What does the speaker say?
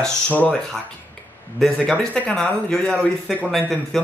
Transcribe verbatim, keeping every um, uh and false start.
Solo de hacking. Desde que abrí este canal yo ya lo hice con la intención.